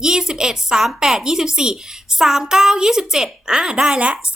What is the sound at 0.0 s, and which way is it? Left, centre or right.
Speech, centre.